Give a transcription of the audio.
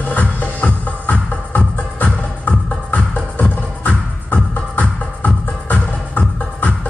(no speech)